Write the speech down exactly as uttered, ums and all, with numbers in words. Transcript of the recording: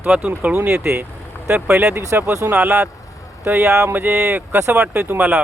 महत्वातून कळून येते. तर पहिल्या दिवसापासून आलात तर या म्हणजे कसं वाटतंय तुम्हाला?